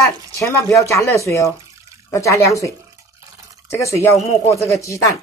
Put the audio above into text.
千万不要加热水哦，要加凉水。这个水要没过这个鸡蛋。